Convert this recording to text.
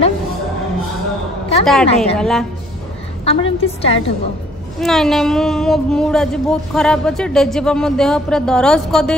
Start ହେଇଗଲା। ଆମର ଏମିତି ଷ୍ଟାର୍ଟ ହବ। ନାଇଁ, ମୁଁ ମୋ ମୁଡ୍ ଆଜି ବହୁତ ଖରାପ ଅଛି। ଡେଜି ମୋ ଦେହ ପୁରା ଦରଜ କରିଦେଇ।